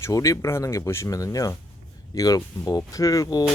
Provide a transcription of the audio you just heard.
조립을 하는 게 보시면은요, 이걸 뭐 풀고.